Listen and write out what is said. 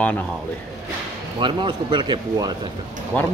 Vanha oli? Varmaan olisiko melkein puolet ehkä. Varmaan.